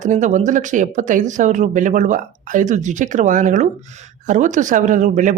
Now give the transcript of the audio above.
ಆತನಿಂದ 1,75,000 ರು ಬೆಲೆ ಬಾಳುವ ಐದು ದ್ವಿಚಕ್ರ ವಾಹನಗಳು, 60,000 ರು ಬೆಲೆ.